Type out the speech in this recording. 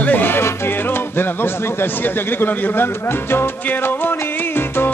De la 237 Agrícola Oriental. Yo quiero bonito.